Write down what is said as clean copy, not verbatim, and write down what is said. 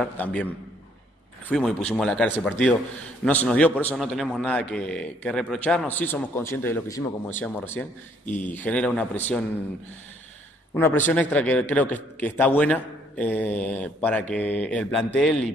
También fuimos y pusimos la cara a ese partido. No se nos dio, por eso no tenemos nada que reprocharnos. Sí somos conscientes de lo que hicimos, como decíamos recién, y genera una presión extra que creo que está buena para que el plantel y